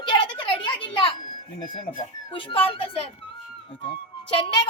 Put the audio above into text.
ಕೇಳೋದಕ್ಕೆ ರೆಡಿ ಆಗಿಲ್ಲ. ನಿನ್ನ ಹೆಸರೇನಪ್ಪ? ಪುಷ್ಪ ಅಂತ ಸರ್. ಆಯ್ತಾ? ಚೆನ್ನೆ.